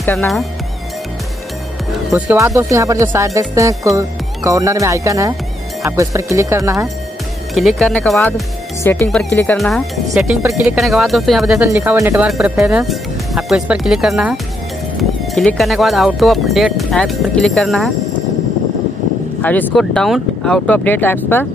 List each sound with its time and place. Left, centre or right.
0.0 s speech: centre
2.0 s speech: centre
7.5 s speech: centre
19.4 s speech: centre